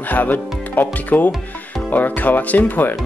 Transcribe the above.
Have an optical or a coax input.